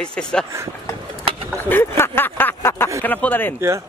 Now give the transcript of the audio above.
Sister. Can I put that in? Yeah.